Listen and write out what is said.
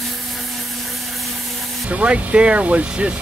So right there was just